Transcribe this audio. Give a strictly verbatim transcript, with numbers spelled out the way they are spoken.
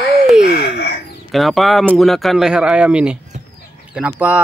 Kenapa menggunakan leher ayam ini? Kenapa?